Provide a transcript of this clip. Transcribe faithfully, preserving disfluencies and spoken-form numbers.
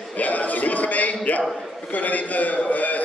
Ja, absoluut. Mee. Ja. We kunnen niet uh,